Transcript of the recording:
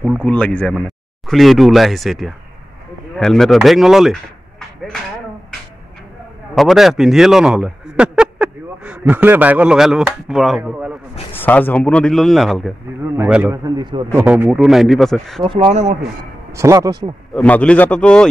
কুল কুল লাগি যায় মানে। খুলি এইটো ওলাই আহিছে এতিয়া। হেলমেটৰ বেগ নল'লি? হ'ব দে, পিন্ধিয়ে ল, নহ'লে বাইকত লগাই ল'ব পৰা হ'ব। চাৰ্জ সম্পূৰ্ণ দি ল'লি নাই ভালকৈ মোবাইলত? অঁ, মোৰতো 90%। চলা, তই চলা। মাজুলী যাত্ৰাটো।